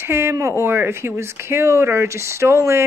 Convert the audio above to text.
Him or if he was killed or just stolen.